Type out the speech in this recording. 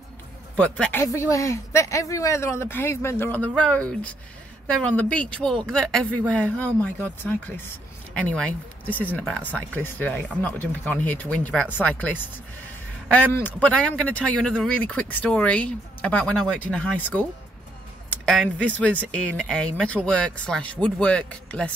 But they're everywhere. They're everywhere. They're on the pavement. They're on the roads. They're on the beach walk. They're everywhere. Oh my God, cyclists. Anyway, this isn't about cyclists today. I'm not jumping on here to whinge about cyclists. But I am going to tell you another really quick story about when I worked in a high school. And this was in a metalwork slash woodwork lesson.